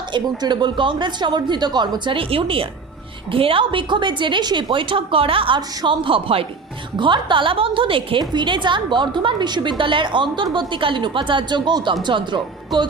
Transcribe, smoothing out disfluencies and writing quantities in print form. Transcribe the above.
এবং তৃণমূল কংগ্রেস সমর্থিত কর্মচারী ইউনিয়ন। ঘেরাও বিক্ষোভের জেরে সেই বৈঠক করা আর সম্ভব হয়নি। ঘর তালাবন্ধ দেখে ফিরে যান বর্ধমান বিশ্ববিদ্যালয়ের অন্তর্বর্তীকালীন উপাচার্য গৌতম চন্দ্র।